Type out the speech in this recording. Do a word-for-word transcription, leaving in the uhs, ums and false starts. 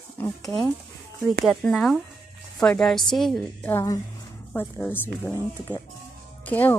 Okay, we got now for Darcy. Um, what else we going to get? Okay.